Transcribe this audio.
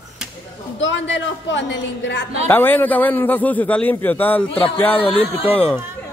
¿Dónde los pone el ingrato? Está bueno, no está sucio, está limpio, está trapeado, limpio y todo.